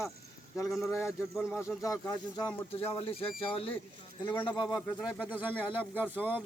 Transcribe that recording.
జలగండరాయ జడ్బల్ మాసం సాబ్ కాసిం సాబ్ ముర్తుజావల్లి షేక్ షావల్లి ఎనుగొండ బాబా పెద్దరాయ్ పెద్దస్వామి అలబ్ గారు సోబ్.